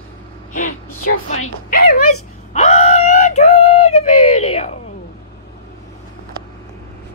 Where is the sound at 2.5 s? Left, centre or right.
Left.